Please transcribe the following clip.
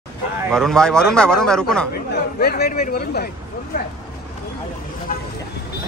Varun भाई, वरुण भाई, वरुण भाई, रुको ना। Wait wait wait, Varun भाई।